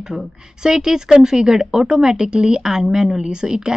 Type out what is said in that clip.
So it is configured automatically and manually. So it can